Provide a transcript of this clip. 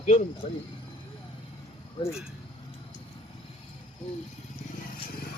ಬನ್ನಿ ಬನ್ನಿ.